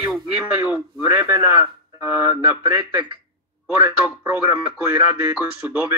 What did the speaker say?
Imaju vremena na pretek, pored tog programa koji rade i koji su dobili.